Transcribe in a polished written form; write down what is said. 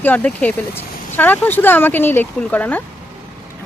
অর্ধেক খেয়ে ফেলেছি। সারাক্ষণ শুধু আমাকে নিয়ে লেগ পুল করা না।